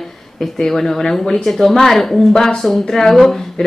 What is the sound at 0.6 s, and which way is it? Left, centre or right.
Speech, centre.